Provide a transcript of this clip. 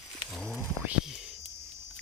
โอ้ย